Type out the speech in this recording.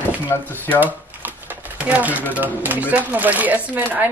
Ein ganzes Jahr. Ja. Ich sag nur, weil die essen wir in einem.